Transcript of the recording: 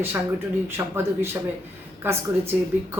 সাংগঠনিক সম্পাদক হিসাবে কাজ করেছে। বৃক্ষ।